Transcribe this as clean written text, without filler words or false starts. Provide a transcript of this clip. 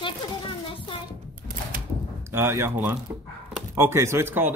Can I put it on this side? Yeah, hold on. Okay, so it's called